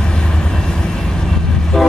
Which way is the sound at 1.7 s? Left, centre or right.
Centre.